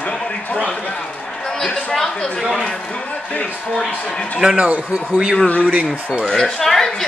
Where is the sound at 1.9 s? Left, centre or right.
Centre.